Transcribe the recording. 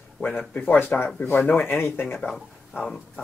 Before I know anything about